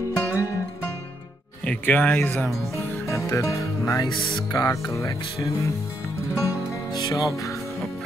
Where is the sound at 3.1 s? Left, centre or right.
Left.